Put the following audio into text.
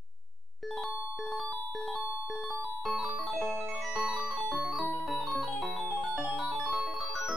(no speech)